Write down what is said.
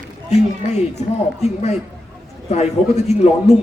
ยิ่งไม่ชอบยิ่งไม่ ใจเขาก็จะยิ่งร้อนรุ่ม